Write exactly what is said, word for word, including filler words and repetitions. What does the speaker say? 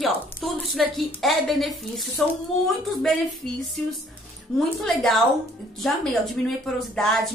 Ó, tudo isso daqui é benefício, são muitos benefícios, muito legal. Já amei, ó, diminui a porosidade.